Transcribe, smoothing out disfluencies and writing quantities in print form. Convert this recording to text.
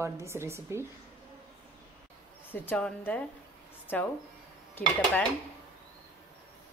For this recipe, switch on the stove, keep the pan.